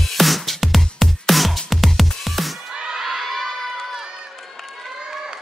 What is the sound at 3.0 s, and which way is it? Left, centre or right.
Crowd, centre.